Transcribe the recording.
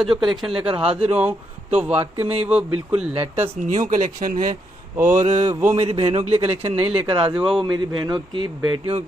जो कलेक्शन लेकर हाजिर हुआ हूँ तो वाकई में ही वो बिल्कुल latest new collection है और वो मेरी बहनों के लिए कलेक्शन नहीं लेकर हाजिर हुआ, वो मेरी बहनों की बेटियों।